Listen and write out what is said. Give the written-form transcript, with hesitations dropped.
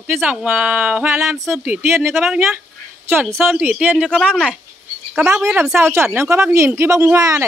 Cái dòng hoa lan sơn thủy tiên nha các bác nhá. Chuẩn sơn thủy tiên cho các bác này. Các bác biết làm sao chuẩn không? Các bác nhìn cái bông hoa này.